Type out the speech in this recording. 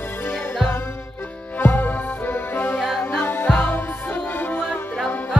Dziedam. Kausu vienam, kausu otram.